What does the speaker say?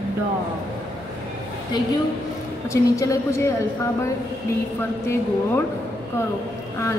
Dog. થઈ ગયું. પછી નીચે લખ્યું છે, અલ્ફાબેટ ડી ફરતે ગોળ કરો. આ.